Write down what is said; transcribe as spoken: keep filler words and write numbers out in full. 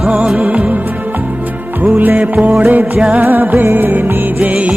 খুলে পড়ে যাবে নিজেই।